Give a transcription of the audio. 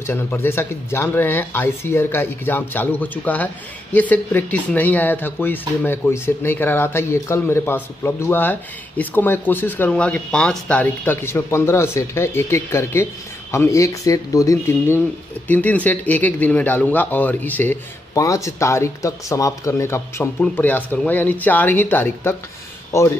Channel पर। जैसा कि जान रहे हैं, ICAR का एग्जाम चालू हो चुका है। ये सेट प्रैक्टिस नहीं आया था कोई, इसलिए मैं कोई सेट नहीं करा रहा था। ये कल मेरे पास उपलब्ध हुआ है। इसको मैं कोशिश करूंगा कि 5 तारीख तक, इसमें 15 सेट है, एक एक करके हम एक सेट 2 दिन 3 दिन 3-3 सेट एक एक दिन में डालूंगा और इसे 5 तारीख तक समाप्त करने का संपूर्ण प्रयास करूंगा, यानी 4 ही तारीख तक। और